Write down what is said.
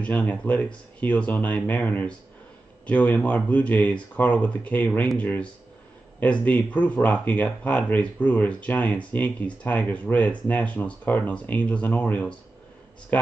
Young Athletics, Heels 09 Mariners, Joey MR Blue Jays, Carl with the K Rangers, SD Proof Rock, you got Padres, Brewers, Giants, Yankees, Tigers, Reds, Nationals, Cardinals, Angels, and Orioles. Scott.